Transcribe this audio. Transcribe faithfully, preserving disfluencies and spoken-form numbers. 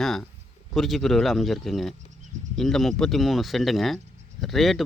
குறிச்சி பிரிவில் அமைஞ்சிருக்குங்க. இந்த முப்பத்தி மூணு சென்ட்டுங்க ரேட்டு.